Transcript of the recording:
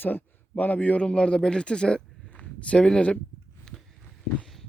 Bana bir yorumlarda belirtirse sevinirim.